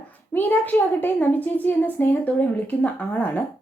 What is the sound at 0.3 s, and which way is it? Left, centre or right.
A woman's voice, left.